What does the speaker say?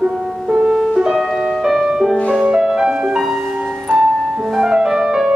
(no speech)